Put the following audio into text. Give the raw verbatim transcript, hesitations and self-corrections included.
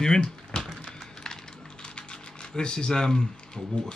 You're in. This is um, a water.